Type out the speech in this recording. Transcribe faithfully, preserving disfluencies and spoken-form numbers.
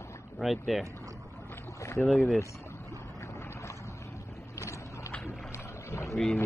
Right there. See, look at this. Really.